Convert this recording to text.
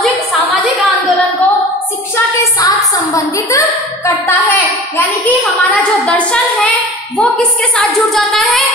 सामाजिक आंदोलन को शिक्षा के साथ संबंधित करता है। यानी कि हमारा जो दर्शन है वो किसके साथ जुड़ जाता है?